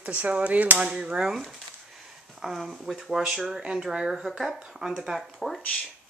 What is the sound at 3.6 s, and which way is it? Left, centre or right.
Speech, centre.